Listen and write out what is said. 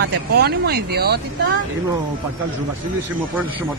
Ονοματεπώνυμο, ιδιότητα. Είμαι ο Παρτάλης ο Βασίλης, είμαι ο πρόεδρος του.